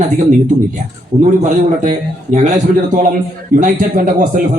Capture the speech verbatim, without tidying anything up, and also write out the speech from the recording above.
അധികം നീട്ടുന്നില്ല. ഒന്നുകൂടി പറഞ്ഞുകൊള്ളട്ടെ, ഞങ്ങളെ സംബന്ധിച്ചിടത്തോളം യുണൈറ്റഡ് പെന്തക്കോസ്തൽ.